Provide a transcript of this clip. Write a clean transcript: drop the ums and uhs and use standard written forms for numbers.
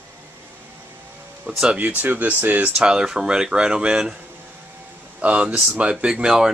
What's up, YouTube? This is Tyler from Reddick Rhinoman. This is my big male.